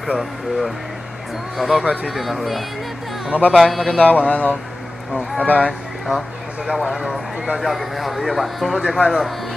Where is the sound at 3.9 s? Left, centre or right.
Left.